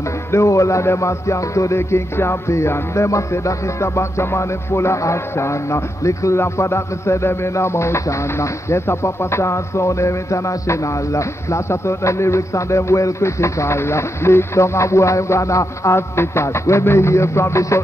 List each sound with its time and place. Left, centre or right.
0.3 s music: left